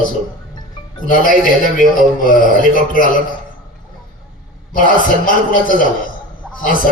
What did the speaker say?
कुणालाही घ्यायला हेलिकॉप्टर आलं नाही. पण हा सन्मान कुणाचा झाला? हा.